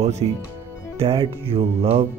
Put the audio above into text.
That you love.